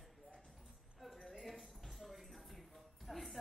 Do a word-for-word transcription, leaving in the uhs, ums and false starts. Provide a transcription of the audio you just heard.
Oh, really? It's totally not painful.